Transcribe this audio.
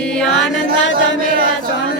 आनंदाचा मेळा.